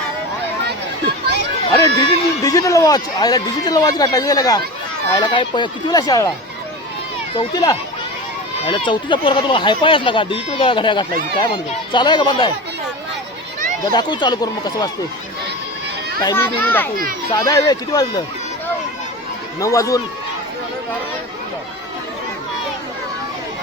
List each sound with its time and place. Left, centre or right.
2.0 s speech: centre
7.3 s speech: centre
13.9 s speech: centre
16.2 s speech: centre
19.5 s speech: centre